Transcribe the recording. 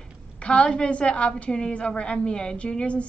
College visit opportunities over MBA. Juniors and